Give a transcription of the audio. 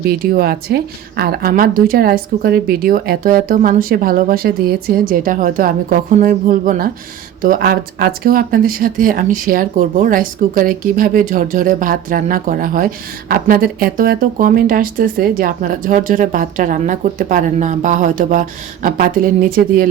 Video আছে। আর আমার দুইটা রাইস কুকারের ভিডিও এত এত মানুষে ভালোবাসা দিয়েছে যেটা হয়তো আমি কখনোই ভুলবো না। তো আজকেও আপনাদের সাথে আমি শেয়ার করব রাইস কুকারে কিভাবে ঝরঝরে ভাত রান্না করা হয়। আপনাদের এত এত কমেন্ট আসতেছে যে আপনারা ঝরঝরে ভাতটা রান্না করতে পারেন না, বা হয়তো বা পাতিলের নিচে দিয়ে।